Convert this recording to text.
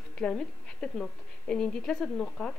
في التلاميذ حطيت note. يعني عندي ثلاثة النقاط.